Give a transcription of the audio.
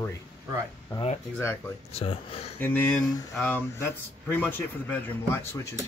Right. All right. Exactly. So, and then that's pretty much it for the bedroom. Light switches.